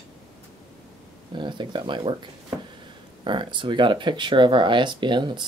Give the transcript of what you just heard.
I think that might work. Alright, so we got a picture of our ISBN. Let's